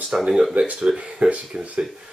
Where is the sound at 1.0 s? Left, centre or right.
Right.